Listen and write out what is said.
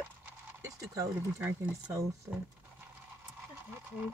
It's too cold to be drinking this cold stuff. Not that cold.